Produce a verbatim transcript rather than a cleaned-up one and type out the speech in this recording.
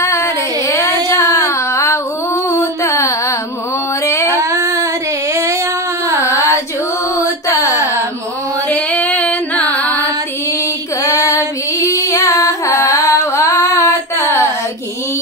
रे जाऊ त मोरे अरे आजू त मोरे नाती कबिया हवा त।